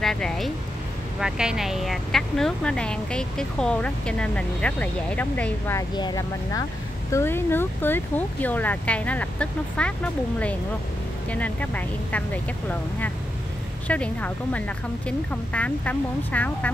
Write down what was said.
Ra rễ. Và cây này cắt nước nó đang cái khô đó, cho nên mình rất là dễ đóng đi, và về là mình nó tưới nước tưới thuốc vô là cây nó lập tức nó phát nó bung liền luôn, cho nên các bạn yên tâm về chất lượng ha. Số điện thoại của mình là 0908 846.